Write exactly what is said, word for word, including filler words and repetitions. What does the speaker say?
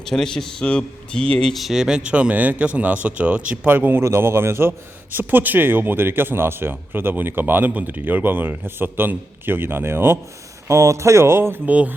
제네시스 디에이치에 맨 처음에 껴서 나왔었죠. 지팔십으로 넘어가면서 스포츠의 이 모델이 껴서 나왔어요. 그러다 보니까 많은 분들이 열광을 했었던 기억이 나네요. 어, 타이어 뭐.